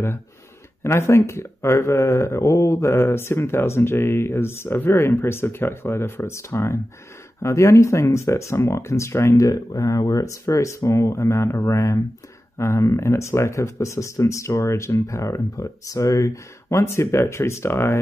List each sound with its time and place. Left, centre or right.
0.8 s speech: left